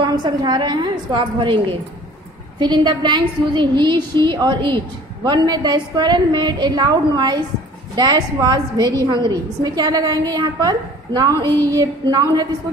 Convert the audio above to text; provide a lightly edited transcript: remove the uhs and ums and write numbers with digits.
हम समझा रहे हैं, इसको आप भरेंगे। Fill in the blanks using he, she और it. One में the squirrel made a loud noise dash was very hungry. इसमें क्या लगाएंगे यहाँ पर? नाउन, ये नाउन है तो इसको।